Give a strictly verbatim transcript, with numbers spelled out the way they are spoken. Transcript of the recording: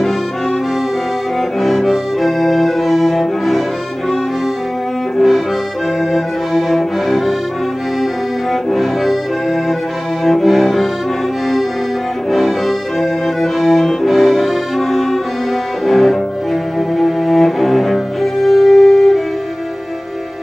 (no speech)